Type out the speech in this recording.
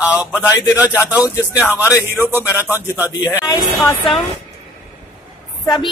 बधाई देना चाहता हूं जिसने हमारे हीरो को मैराथन जिता दी है। Nice, awesome. सभी।